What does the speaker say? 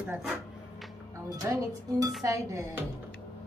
That I will join it inside the.